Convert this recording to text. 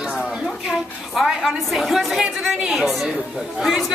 Okay. All right, on the same. Who has their hands on their knees? Who's